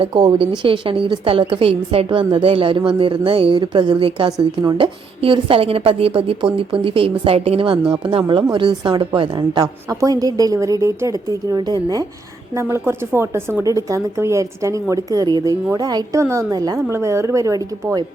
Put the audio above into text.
കോവിഡിന് ശേഷമാണ് ഈ ഒരു സ്ഥലമൊക്കെ ഫേമസ് ആയിട്ട് വന്നത്. എല്ലാവരും വന്നിരുന്ന് ഈ ഒരു പ്രകൃതിയൊക്കെ ആസ്വദിക്കുന്നുണ്ട്. ഈ ഒരു സ്ഥലം ഇങ്ങനെ പതിയെ പതിയെ പൊന്തി പൊന്തി ഫേമസ് ആയിട്ട് ഇങ്ങനെ വന്നു. അപ്പോൾ നമ്മളും ഒരു ദിവസം അവിടെ പോയതാണ് കേട്ടോ. അപ്പോൾ എന്റെ ഡെലിവറി ഡേറ്റ് അടുത്തിരിക്കുന്നതുകൊണ്ട് തന്നെ നമ്മൾ കുറച്ച് ഫോട്ടോസും കൂടി എടുക്കാൻ നിൽക്കാൻ വിചാരിച്ചിട്ടാണ് ഇങ്ങോട്ട് കയറിയത്. ഇങ്ങോട്ടായിട്ട് വന്നതൊന്നുമല്ല, നമ്മൾ വേറൊരു പരിപാടിക്ക് പോയപ്പോൾ.